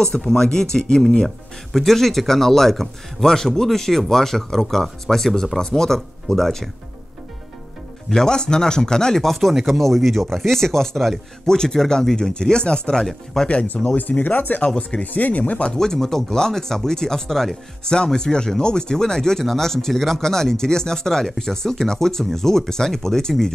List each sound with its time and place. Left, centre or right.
0.0 s speech: centre
8.1 s speech: centre
9.2 s speech: centre
9.5 s speech: centre; by 13.0 s left
13.0 s speech: centre
13.8 s speech: left
15.7 s speech: centre
17.9 s speech: centre